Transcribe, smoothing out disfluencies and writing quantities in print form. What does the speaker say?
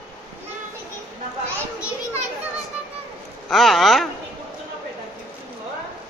I am giving.